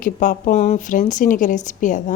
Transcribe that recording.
பார்ப்போம் ஃப்ரெண்ட்ஸ், இன்றைக்கி ரெசிபி அதான்.